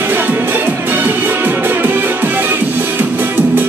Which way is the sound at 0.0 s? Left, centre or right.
Right.